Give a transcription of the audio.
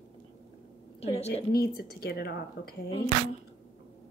Okay, it needs it to get it off, okay? I know.